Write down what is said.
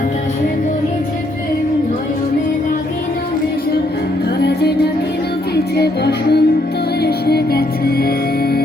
আকাশে বহিছে প্রেম, নয়নে লাগিল নেশা, তারা যে ডাকিল পিছে বসন্ত এসে গেছে।